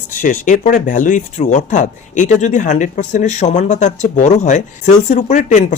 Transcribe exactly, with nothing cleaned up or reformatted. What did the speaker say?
শেষ। এরপরে value if true, অর্থাৎ এটা যদি হান্ড্রেড পার্সেন্টের সমান বা তার চেয়ে বড় হয়, সেলসের উপরে টেন।